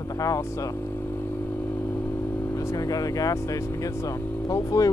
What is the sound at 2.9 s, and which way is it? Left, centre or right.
Speech, left.